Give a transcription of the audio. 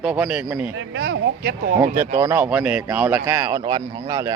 ตัวพ่อเนกมานี่ แม่หกเจ็ดตัว หกเจ็ดตัวเนาะพ่อเนกเอาราคาอ่อนๆของเราแหละ